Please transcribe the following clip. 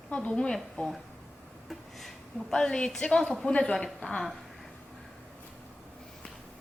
아, 너무 예뻐. 이거 빨리 찍어서 보내줘야겠다.